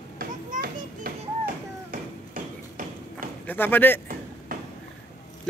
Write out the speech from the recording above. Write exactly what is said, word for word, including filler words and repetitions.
Lihat apa, Dek?